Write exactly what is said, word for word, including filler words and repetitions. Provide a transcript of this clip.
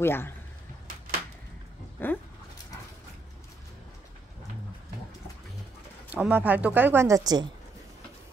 뭐야? 응? 엄마 발도 깔고 앉았지?